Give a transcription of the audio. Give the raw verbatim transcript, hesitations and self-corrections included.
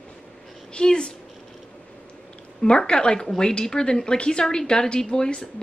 He's, Mark got like way deeper than, like he's already got a deep voice,